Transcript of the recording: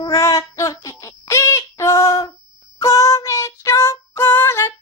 Come cioccolato.